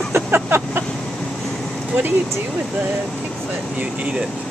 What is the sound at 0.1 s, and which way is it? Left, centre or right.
Vehicle, right.